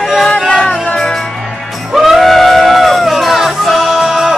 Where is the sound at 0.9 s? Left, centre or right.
Centre.